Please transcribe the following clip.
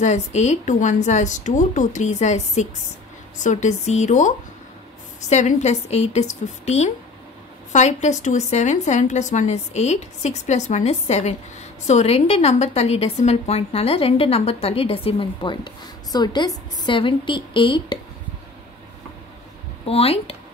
Is 8, 2 ones is 2, 2 threes is 6. So it is 0, 7 plus 8 is 15, 5 plus 2 is 7, 7 plus 1 is 8, 6 plus 1 is 7. So ரெண்டு number தள்ளி decimal பாயிண்ட்னால ரெண்டு number தள்ளி decimal point. So it is 78.